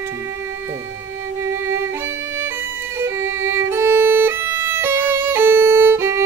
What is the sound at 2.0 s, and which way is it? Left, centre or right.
Violin, right.